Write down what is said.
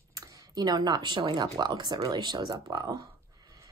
you know, not showing up well, because it really shows up well.